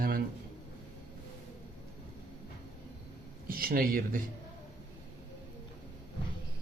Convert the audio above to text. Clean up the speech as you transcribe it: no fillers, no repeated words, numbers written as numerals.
Hemen içine girdi.